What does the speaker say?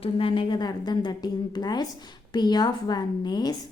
అనే కదా అర్థం. That implies P of 1 is.